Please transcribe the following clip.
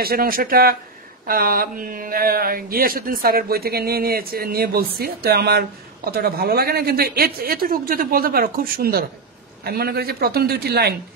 শেষের অংশটা গিয়াসউদ্দিন স্যারের বই থেকে নিয়ে বলছি, তো আমার অতটা ভালো লাগে না, কিন্তু এতটুকু যদি বলতে পারো খুব সুন্দর হয়। আমি মনে করি যে প্রথম দুইটি লাইন।